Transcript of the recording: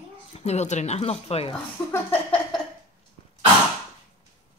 Nu wil er een aandacht van je.